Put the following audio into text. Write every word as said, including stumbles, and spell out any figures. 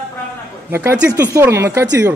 Накати в ту сторону, накати, Юр.